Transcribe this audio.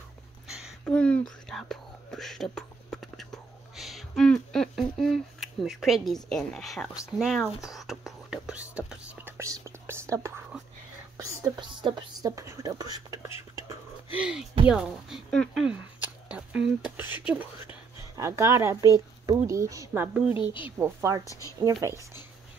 Boom. Miss Piggy's in the house now. Yo, I got a big booty. My booty will fart in your face.